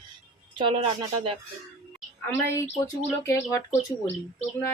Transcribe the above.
চলো রান্নাটা দেখো। আমরা এই কচুগুলোকে ঘট কচু বলি, তোমরা।